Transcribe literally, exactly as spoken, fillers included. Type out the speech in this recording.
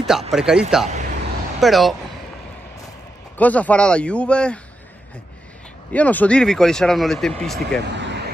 Per carità, però cosa farà la Juve? Io non so dirvi quali saranno le tempistiche.